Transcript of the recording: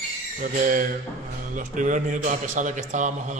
Creo que en los primeros minutos, a pesar de que estábamos